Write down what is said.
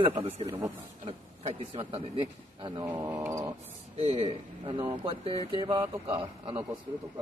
だったんですけれども、帰ってしまったんでね、こうやって競馬とか、コスプレとか、